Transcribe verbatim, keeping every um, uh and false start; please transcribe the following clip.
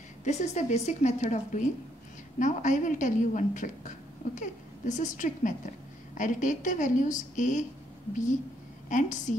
This is the basic method of doing. Now I will tell you one trick. Okay, this is trick method. I will take the values A, B and C.